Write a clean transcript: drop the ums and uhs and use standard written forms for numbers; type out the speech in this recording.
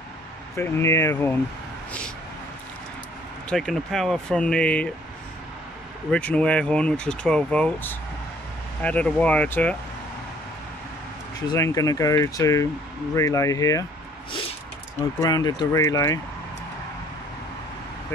Fitting the air horn. Taking the power from the original air horn, which is 12 volts, added a wire to it, which is then going to go to relay here. I grounded the relay.